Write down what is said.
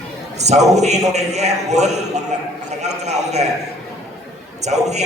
சவுதியினுடைய முதல் மன்னர். அந்த காலத்துல அவங்க சவுதி.